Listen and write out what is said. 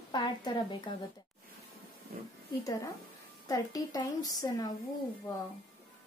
Pad ಥರ ಬೇಕಾಗುತ್ತೆ. ಈ ಥರ 30 ಟೈಮ್ಸ್ ನಾವು.